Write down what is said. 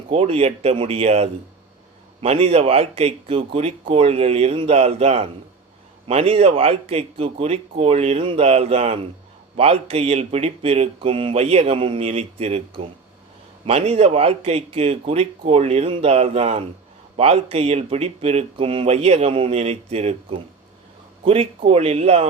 கோடு எட்ட முடியாது. மனித வாழ்க்கைக்கு குறிக்கோள்கள் இருந்தால்தான், மனித வாழ்க்கைக்கு குறிக்கோள் இருந்தால்தான் வாழ்க்கையில் பிடிப்பிருக்கும், வையகமும் இனித்திருக்கும். மனித வாழ்க்கைக்கு குறிக்கோள் இருந்தால்தான் வாழ்க்கையில் பிடிப்பிருக்கும், வையகமும் இனித்திருக்கும். குறிக்கோள் இல்லாமல்.